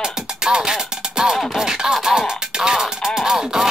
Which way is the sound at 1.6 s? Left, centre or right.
Centre.